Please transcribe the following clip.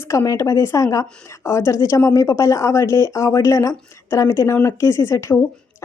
कमेंटमध्ये सांगा. जर तिच्या मम्मी पप्पाला आवडलं ना, तर आम्ही ते नाव नक्कीच हिचं ठेवू.